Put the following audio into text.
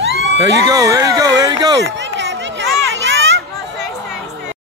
There you go, there you go, there you go.